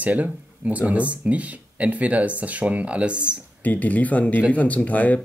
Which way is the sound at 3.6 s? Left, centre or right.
Left.